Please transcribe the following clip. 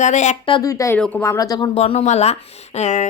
একটা দুইটা এরকম। আমরা যখন বর্ণমালা।